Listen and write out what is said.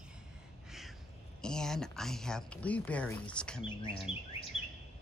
And I have blueberries coming in.